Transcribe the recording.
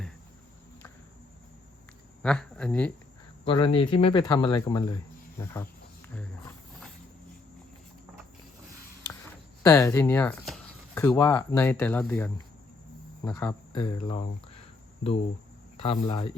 นะอันนี้กรณีที่ไม่ไปทำอะไรกับมันเลยนะครับ แต่ทีเนี้ย คือว่าในแต่ละเดือน นะครับลอง ดูไทม์ไลน์